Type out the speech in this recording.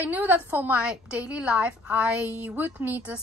I knew that for my daily life I would need this.